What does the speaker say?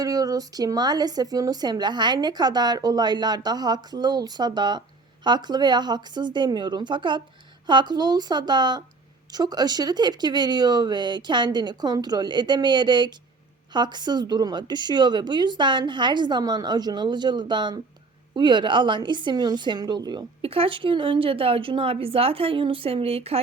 Görüyoruz ki maalesef Yunus Emre her ne kadar olaylarda haklı olsa da, haklı veya haksız demiyorum, fakat haklı olsa da çok aşırı tepki veriyor ve kendini kontrol edemeyerek haksız duruma düşüyor ve bu yüzden her zaman Acun Ilıcalı'dan uyarı alan isim Yunus Emre oluyor. Birkaç gün önce de Acun abi zaten Yunus Emre'yi